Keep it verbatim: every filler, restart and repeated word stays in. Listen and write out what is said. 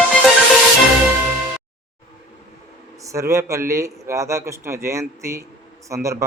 సర్వేపల్లి రాధాకృష్ణ జయంతి సందర్భంగా.